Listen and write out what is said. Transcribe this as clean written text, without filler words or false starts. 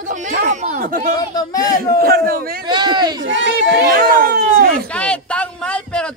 Gordo Melo. Gordo Melo. ¡Mi primo! Me cae tan mal, pero